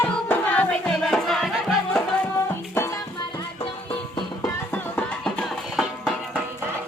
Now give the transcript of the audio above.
రూపుమాపే తెలంగాణ ప్రభుత్వము. ఇందిరమ్మ రాజ్యం ఇంటింటా సౌభాగ్యమాయ. ఇందిరమై.